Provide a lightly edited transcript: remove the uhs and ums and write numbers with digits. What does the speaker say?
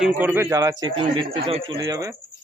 করবে, যারা চেকিং দেখতে চাও চলে যাবে।